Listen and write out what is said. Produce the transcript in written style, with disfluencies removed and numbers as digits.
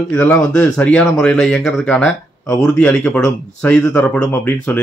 இதெல்லாம் வந்து சரியான முறையில் இயங்கிறதுக்கான உறுதி அளிக்கப்படும், செய்து தரப்படும் அப்படின்னு சொல்லி.